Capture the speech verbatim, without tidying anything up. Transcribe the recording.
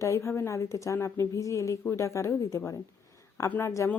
এইভাবে না দিতে চান, আপনি ভিজিয়ে লিকুইড আকারেও দিতে পারেন। আপনার যেমন।